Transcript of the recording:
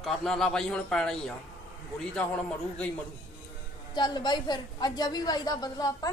کرن والا بائی ہن پینا ہی آ، گری تاں ہن مرو گا ہی مرو۔ چل بائی فیر اج ابھی بائی دا بدلہ آپاں۔